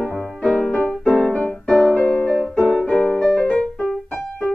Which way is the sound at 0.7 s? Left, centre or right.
Centre.